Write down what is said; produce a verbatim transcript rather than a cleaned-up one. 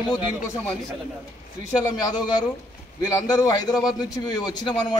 దీనికోసం అని శ్రీశైలం యాదవ్ గారు, వీళ్ళందరూ హైదరాబాద్ నుంచి వచ్చినాం అనమాట.